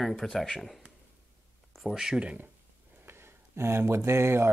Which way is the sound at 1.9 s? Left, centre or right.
Centre.